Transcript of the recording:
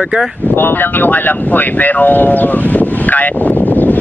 Worker? Kung lang yung alam ko eh, pero kaya.